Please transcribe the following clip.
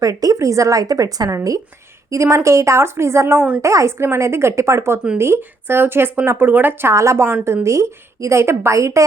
పెట్టి ఫ్రీజర్లో అయితే పెట్టానండి. ఇది మనకి 8 అవర్స్ ఫ్రీజర్లో ఉంటే ఐస్ క్రీమ్ అనేది గట్టి పడిపోతుంది. సర్వ్ చేసుకున్నప్పుడు కూడా చాలా బాగుంటుంది. ఇదైతే బయట.